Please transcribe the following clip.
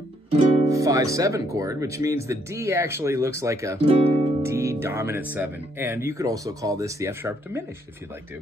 5-7 chord, which means the D actually looks like a D dominant 7. And you could also call this the F sharp diminished if you'd like to.